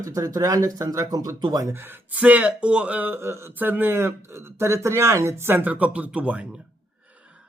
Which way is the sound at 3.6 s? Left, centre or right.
Right.